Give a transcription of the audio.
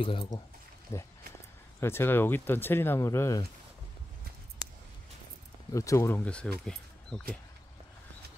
하고. 네. 그래서 제가 여기 있던 체리나무를 이쪽으로 옮겼어요. 여기.